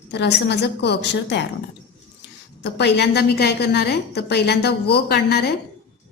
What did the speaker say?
तर असं माझं क अक्षर तयार होणार. तर पहिल्यांदा मी काय करणार आहे, तर पहिल्यांदा व काढणार आहे.